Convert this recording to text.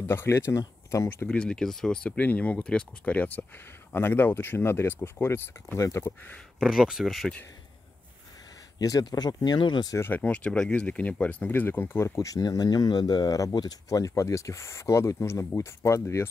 Дохлятина, потому что гризлики из-за своего сцепления не могут резко ускоряться. А иногда вот очень надо резко ускориться, как назовем такой прыжок совершить. Если этот прыжок не нужно совершать, можете брать гризлик и не париться. Но гризлик, он кувыркучий, на нем надо работать в плане подвески. Вкладывать нужно будет в подвеску.